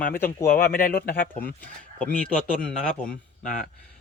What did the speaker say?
มาไม่ต้องกลัวว่าไม่ได้รถนะครับ ผมมีตัวตนนะครับ ผมนะ